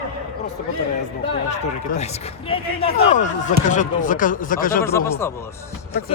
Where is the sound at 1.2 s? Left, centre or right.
Centre.